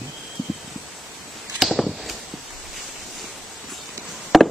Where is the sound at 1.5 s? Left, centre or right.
Centre.